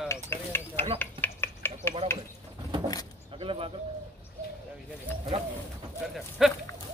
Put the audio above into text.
આગલો. ધક્કો બરાબર છે. આગળ આગળ.